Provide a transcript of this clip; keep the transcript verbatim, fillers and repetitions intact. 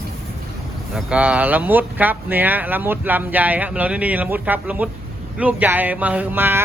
แล้วก็ละมุดครับเนี่ยฮะละมุดลำไยฮะเรานี่นี่ละมุดครับละมุดลูกใหญ่มาหือมา